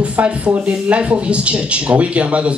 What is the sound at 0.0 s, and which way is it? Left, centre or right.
Speech, right.